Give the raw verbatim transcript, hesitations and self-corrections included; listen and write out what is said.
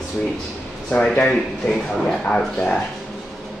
Suite, so I don't think I'll get out there.